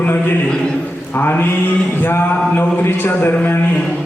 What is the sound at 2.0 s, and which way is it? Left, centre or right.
A man's voice, left.